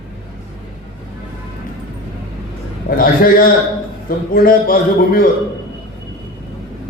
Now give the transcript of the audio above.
आणि अशा या संपूर्ण पार्श्वभूमीवर.